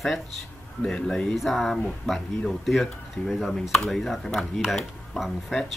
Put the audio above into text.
Fetch để lấy ra một bản ghi đầu tiên. Thì bây giờ mình sẽ lấy ra cái bản ghi đấy bằng fetch.